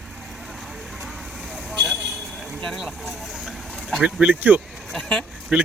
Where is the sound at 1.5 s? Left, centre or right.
Centre.